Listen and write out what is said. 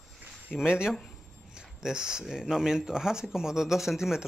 Y medio. No miento, ajá, sí, como 2 centímetros.